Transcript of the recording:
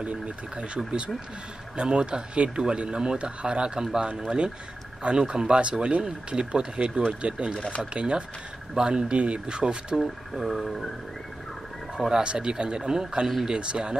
Waliin miti kan shubbisu, namoota hedduu waliin, namoota haaraa kan ba'an waliin, anuu kan baase waliin kilippoota hedduu hojjedheen jira. Fakkeenyaaf baandii Bishooftuu Horaa Sadii kan jedhamu kan hundeen si'aana.